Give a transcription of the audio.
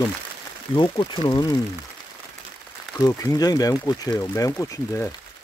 요 고추는 그 굉장히 매운 고추예요. 매운 고추인데.